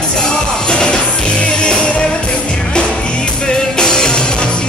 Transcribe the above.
Talk. See it in everything you do, even.